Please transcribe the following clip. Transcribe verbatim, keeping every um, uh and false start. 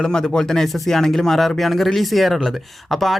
അതുപോലെ തന്നെ S S C ആണെങ്കിലും R R B ആണെങ്കിലും റിലീസ് ചെയ്യാറുള്ളത്. അപ്പോൾ ആ.